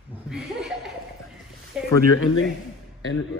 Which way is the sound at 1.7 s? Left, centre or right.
Centre.